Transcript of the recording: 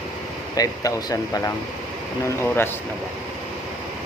5,000 pa lang. Anong oras na ba?